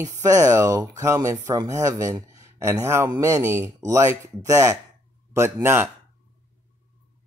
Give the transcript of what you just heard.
Fell coming from heaven, and how many like that, but not.